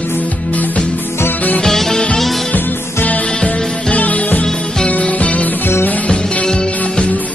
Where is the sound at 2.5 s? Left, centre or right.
Left.